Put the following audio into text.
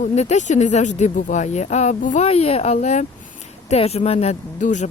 Не те, що не завжди буває, а буває, але теж у мене дуже.